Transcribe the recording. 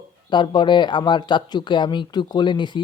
তারপরে আমার চাচ্চুকে আমি একটু কোলে নিছি।